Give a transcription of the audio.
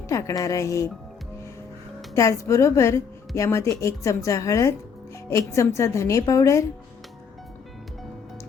टाकणार आहे. त्याचबरोबर यामध्ये 1 चमचा हळद, 1 चमचा धने पावडर.